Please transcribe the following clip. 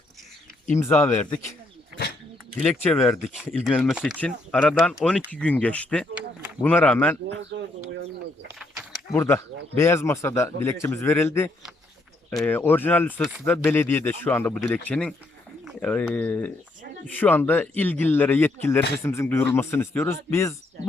İmza verdik. Dilekçe verdik ilgilenmesi için. Aradan 12 gün geçti. Buna rağmen burada beyaz masada dilekçemiz verildi. Orijinal nüshası da belediyede şu anda bu dilekçenin. Şu anda ilgililere, yetkililere sesimizin duyurulmasını istiyoruz. Biz